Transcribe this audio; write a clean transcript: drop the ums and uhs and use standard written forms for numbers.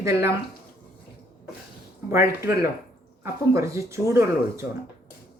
ഇതെല്ലാം വഴറ്റുമല്ലോ, അപ്പം കുറച്ച് ചൂടുവെള്ളം ഒഴിച്ചോണം.